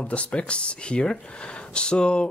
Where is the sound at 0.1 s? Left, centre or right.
Left.